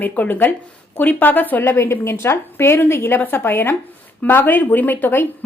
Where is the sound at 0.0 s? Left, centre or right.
Left.